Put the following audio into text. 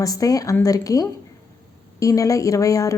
నమస్తే అందరికీ. ఈ నెల 26.